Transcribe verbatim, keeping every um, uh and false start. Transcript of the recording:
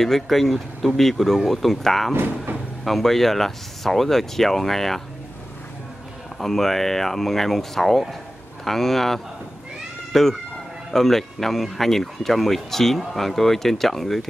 Với kênh YouTube của Đồ Gỗ Tùng Tám. Và bây giờ là sáu giờ chiều ngày mười ngày mùng sáu tháng tư âm lịch năm hai nghìn không trăm mười chín. Và tôi trân trọng giới thiệu.